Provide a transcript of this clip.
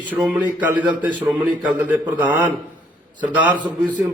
شرومنی اکالی دل تے شرومنی اکالی دل دے پردھان سردار سکھبیر سنگھ۔